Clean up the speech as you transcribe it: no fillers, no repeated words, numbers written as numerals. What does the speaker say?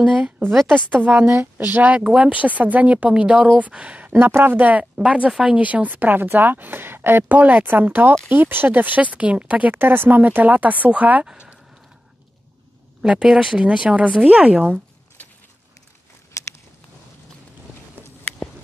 Wytestowany, że głębsze sadzenie pomidorów naprawdę bardzo fajnie się sprawdza. Polecam to i przede wszystkim, tak jak teraz mamy te lata suche, lepiej rośliny się rozwijają.